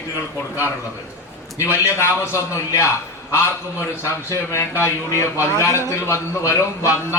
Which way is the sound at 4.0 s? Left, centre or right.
Left.